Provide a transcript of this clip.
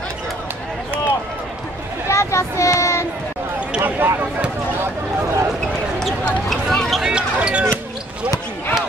Good job, Justin.